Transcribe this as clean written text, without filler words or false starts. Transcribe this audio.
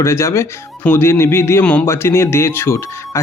যাবে, ফুঁ দিয়ে নিভিয়ে দিয়ে মোমবাতি নিয়ে দিয়ে ছুট। আর।